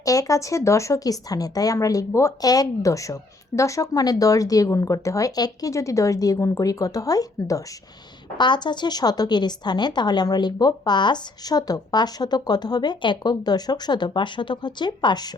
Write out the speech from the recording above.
এক আছে দশক স্থানে, তাই আমরা লিখব এক দশক। দশক মানে 10 দিয়ে গুণ করতে হয়, এককে যদি 10 দিয়ে গুণ করি কত হয়? 10। 5 আছে শতকের স্থানে, তাহলে আমরা লিখব 5 শতক। 5 শতক কত হবে? একক, দশক, শতক। 5 শতক হচ্ছে 500।